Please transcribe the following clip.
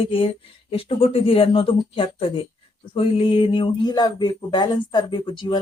ಎಷ್ಟು ಕೊಟ್ಟಿದ್ದೀರಿ ಅನ್ನೋದು ಮುಖ್ಯ ಆಗ್ತದೆ. ಸೊ ಇಲ್ಲಿ ನೀವು ಹೀಲ್ ಆಗ್ಬೇಕು, ಬ್ಯಾಲೆನ್ಸ್ ತರಬೇಕು ಜೀವನ.